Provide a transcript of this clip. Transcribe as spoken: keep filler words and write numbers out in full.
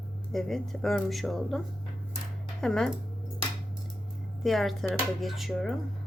Evet, örmüş oldum. Hemen diğer tarafa geçiyorum.